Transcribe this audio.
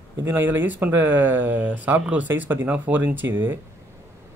இது நான் இதில் யூஸ் பண்ணுற soft door size பார்த்தீங்கன்னா 4 இன்ச் இது.